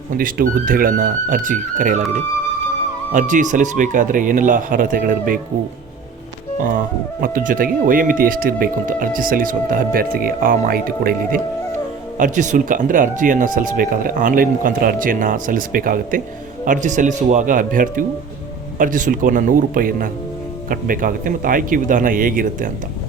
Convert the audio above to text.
ಒಂದಿಷ್ಟು ಹುದ್ದೆಗಳನ್ನು ಅರ್ಜಿ ಕರೆಯಲಾಗಿದೆ. ಅರ್ಜಿ ಸಲ್ಲಿಸಬೇಕಾದ್ರೆ ಏನೆಲ್ಲ ಅರ್ಹತೆಗಳಿರಬೇಕು ಮತ್ತು ಜೊತೆಗೆ ವಯೋಮಿತಿ ಎಷ್ಟಿರಬೇಕು ಅಂತ ಅರ್ಜಿ ಸಲ್ಲಿಸುವಂಥ ಅಭ್ಯರ್ಥಿಗೆ ಆ ಮಾಹಿತಿ ಕೂಡ ಇಲ್ಲಿದೆ. ಅರ್ಜಿ ಶುಲ್ಕ ಅಂದರೆ ಅರ್ಜಿಯನ್ನು ಸಲ್ಲಿಸಬೇಕಾದ್ರೆ ಆನ್ಲೈನ್ ಮುಖಾಂತರ ಅರ್ಜಿಯನ್ನು ಸಲ್ಲಿಸಬೇಕಾಗುತ್ತೆ. ಅರ್ಜಿ ಸಲ್ಲಿಸುವಾಗ ಅಭ್ಯರ್ಥಿಯು ಅರ್ಜಿ ಶುಲ್ಕವನ್ನು 100 ರೂಪಾಯಿಯನ್ನು ಕಟ್ಟಬೇಕಾಗುತ್ತೆ. ಮತ್ತು ಆಯ್ಕೆ ವಿಧಾನ ಹೇಗಿರುತ್ತೆ ಅಂತ.